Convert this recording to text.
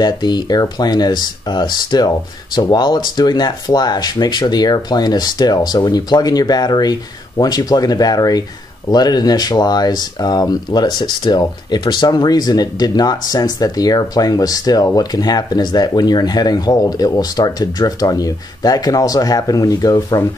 That the airplane is still. So while it's doing that flash, make sure the airplane is still. So when you plug in your battery, once you plug in the battery, let it initialize, let it sit still. If for some reason it did not sense that the airplane was still, what can happen is that when you're in heading hold, it will start to drift on you. That can also happen when you go from